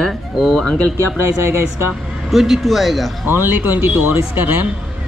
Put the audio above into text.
है। वो अंकल क्या प्राइस आएगा इसका? 22 आएगा। ओनली 22। और इसका रैम?